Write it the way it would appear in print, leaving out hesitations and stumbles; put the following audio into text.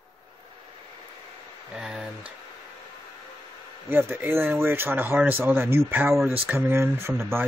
And we have the Alienware trying to harness all that new power that's coming in from the